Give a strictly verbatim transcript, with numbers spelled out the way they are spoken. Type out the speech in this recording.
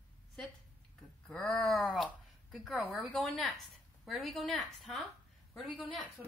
Sit. Good girl. Good girl. Where are we going next? Where do we go next, huh? Where do we go next? What